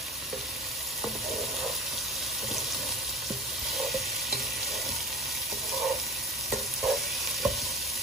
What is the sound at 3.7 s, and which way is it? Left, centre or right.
Stir, centre.